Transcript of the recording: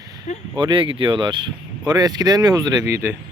Oraya gidiyorlar. Oraya eskiden mi huzureviydi?